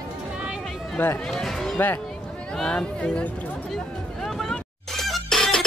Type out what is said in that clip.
Be, be. 1, 2, 3.